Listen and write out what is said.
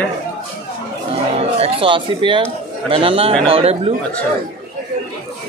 180 pair banana powder blue. আচ্ছা।